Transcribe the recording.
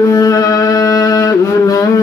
لا إله.